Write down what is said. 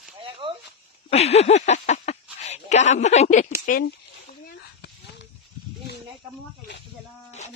Kamang Delphine.